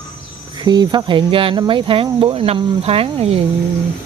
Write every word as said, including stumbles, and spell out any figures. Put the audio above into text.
Khi phát hiện ra nó mấy tháng, bốn, năm tháng hay gì.